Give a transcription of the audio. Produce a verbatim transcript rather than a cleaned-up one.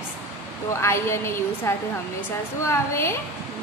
તો આઈ અને યુ સાથે હંમેશા શું આવે?